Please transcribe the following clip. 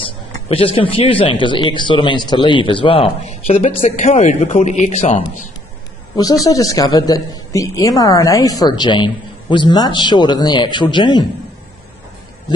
Which is confusing because X sort of means to leave as well. So the bits that code were called exons. It was also discovered that the mRNA for a gene was much shorter than the actual gene.